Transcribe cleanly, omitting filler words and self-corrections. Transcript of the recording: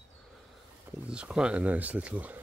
But there's quite a nice little